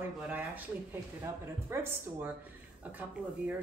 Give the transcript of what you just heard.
Hollywood. I actually picked it up at a thrift store a couple of years.